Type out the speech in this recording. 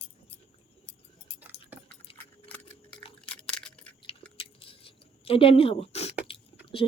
এটা এমনি খাবো।